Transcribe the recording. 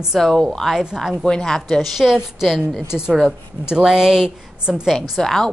So I'm going to have to shift and to sort of delay some things. So out.